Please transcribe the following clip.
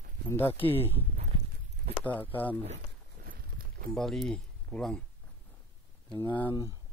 Mendaki, kita akan kembali pulang dengan.